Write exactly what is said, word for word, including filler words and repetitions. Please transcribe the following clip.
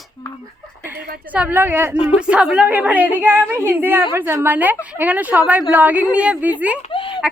সব লোক সব লোক এবার এদিকে আমি হিন্দি গান, মানে এখানে সবাই ব্লগিং নিয়ে বিজি।